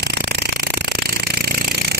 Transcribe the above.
(no speech)